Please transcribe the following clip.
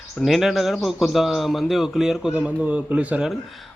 నేనైనా కానీ కొంతమంది క్లియర్, కొంతమంది పిలుస్తారు కానీ.